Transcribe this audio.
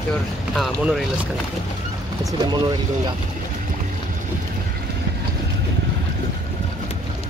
Your monorail is connected. You see the monorail going up.